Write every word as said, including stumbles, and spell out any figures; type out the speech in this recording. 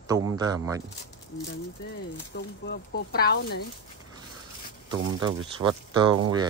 ទុំទៅអាម៉េច មិនដឹងទេទុំពោប្រោនហ៎ ទុំទៅវាស្វិតតងវា។